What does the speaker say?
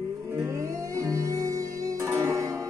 (no speech)